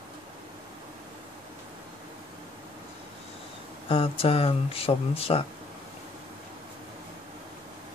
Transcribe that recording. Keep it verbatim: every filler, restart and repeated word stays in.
อาจารย์สมศักดิ์